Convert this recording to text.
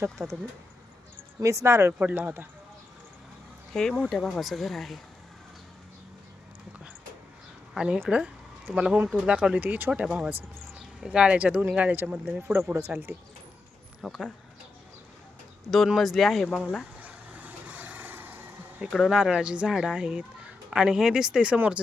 शकता तुम्ही, मीच नारळ फोडला होता. हे मोठ्या भावाचं घर आहे, हो का? आणि इकडं तुम्हाला होम टूर दाखवली ती छोट्या भावाचं. हे गाळ्याच्या, दोन्ही गाळ्याच्या मधलं मी पुढं पुढं चालते, हो का? दोन मजली आहे बंगला. इकडं नारळाची झाडं आहेत आणि हे दिसतंय समोरचं.